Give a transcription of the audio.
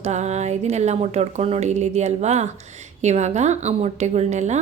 ಇದ್ದೀನಿ. ಎಲ್ಲ ಮೊಟ್ಟೆ ಹೊಡ್ಕೊಂಡು ನೋಡಿ ಇಲ್ಲಿದೆಯಲ್ವಾ, ಇವಾಗ ಆ ಮೊಟ್ಟೆಗಳನ್ನೆಲ್ಲ.